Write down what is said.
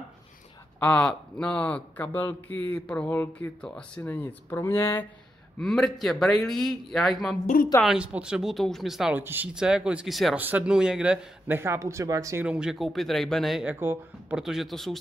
A no, kabelky pro holky, to asi není nic pro mě. Mrtě brejlí, já jich mám brutální spotřebu, to už mě stálo tisíce, jako vždycky si je rozsednu někde, nechápu třeba, jak si někdo může koupit Ray-Bany, jako, protože to jsou